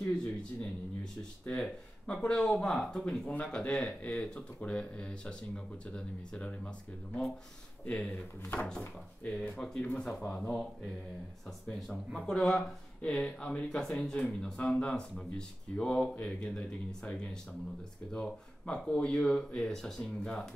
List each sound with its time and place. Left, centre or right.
0.0 s speech: centre
7.8 s speech: left
8.1 s speech: left
8.5 s speech: centre
12.3 s speech: centre